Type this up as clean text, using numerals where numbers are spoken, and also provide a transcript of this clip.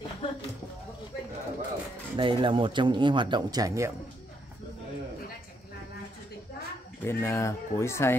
Đây là một trong những hoạt động trải nghiệm bên cối xay.